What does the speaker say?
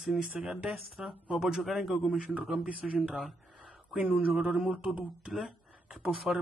Sinistra che a destra, ma può giocare anche come centrocampista centrale. Quindi un giocatore molto duttile che può fare.